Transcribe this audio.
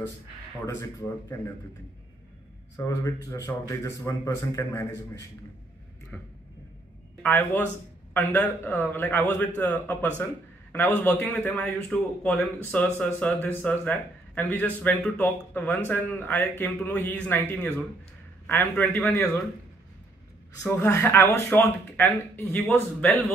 How does it work and everything. So I was a bit shocked that just one person can manage a machine. I was under, like I was with a person and I was working with him. I used to call him sir, sir, sir, this, sir, that. And we just went to talk once and I came to know he is 19 years old. I am 21 years old. So I was shocked, and he was well